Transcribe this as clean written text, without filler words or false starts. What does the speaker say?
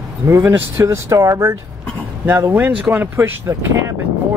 Moving us to the starboard. Now the wind's going to push the cabin more.